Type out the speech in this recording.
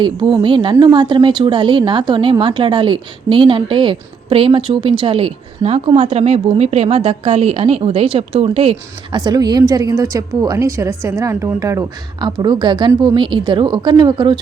భూమి నన్ను మాత్రమే చూడాలి, నాతోనే మాట్లాడాలి, నేనంటే ప్రేమ చూపించాలి, నాకు మాత్రమే భూమి ప్రేమ దక్కాలి అని ఉదయ్ చెప్తూ ఉంటే అసలు ఏం జరిగిందో చెప్పు అని శరత్చంద్ర అంటూ ఉంటాడు. అప్పుడు గగన్ భూమి ఇద్దరు ఒకరిని ఒకరు.